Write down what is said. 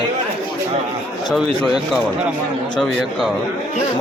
2651, 2651.